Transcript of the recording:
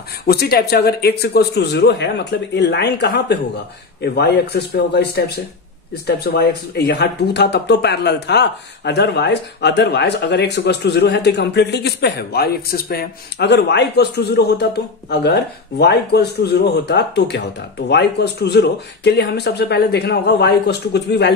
उसी टाइप से अगर x equals to 0 है, मतलब ये लाइन कहां पे होगा, ये y axis पे होगा, इस टाइप से, इस टाइप से y axis, यहाँ 2 था तब तो पैरेलल था, अदरवाइज अगर x equals to 0 है तो कंप्लीटली किस पे है, y axis पे है। अगर y equals to 0 होता तो, अगर y equals to 0 होता तो क्या होता, तो y equals to 0 के लिए हमें सबसे पहले देखना होगा y equals to कुछ भी वैल्यू।